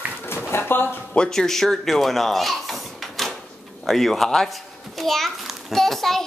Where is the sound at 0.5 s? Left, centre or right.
Left.